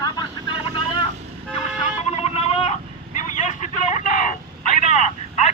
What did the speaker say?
శాప స్థితిలో ఉన్నావా? నీవు శాపంలో ఉన్నావా? నీవు ఏ స్థితిలో ఉన్నావు? అయినా.